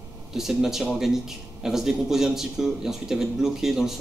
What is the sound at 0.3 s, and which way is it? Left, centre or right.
Speech, centre.